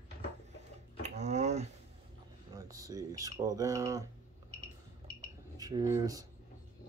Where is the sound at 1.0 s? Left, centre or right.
Right.